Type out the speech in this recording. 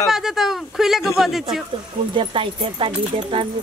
बाजे तऽ खुले के बजै छियौ। कुल देवता, ई देवता, डी देवता।